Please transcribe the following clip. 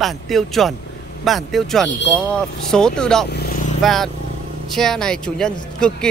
Bản tiêu chuẩn có số tự động. Và xe này chủ nhân cực kỳ.